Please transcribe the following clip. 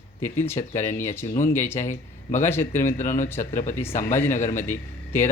तेथील शेतकऱ्यांनी याची नोंद घ्यायची आहे. बघा शेतकरी मित्रांनो, छत्रपती संभाजीनगरमध्ये 13.